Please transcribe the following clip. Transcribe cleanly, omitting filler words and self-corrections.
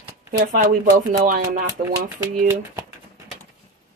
Clarify, we both know I am not the one for you.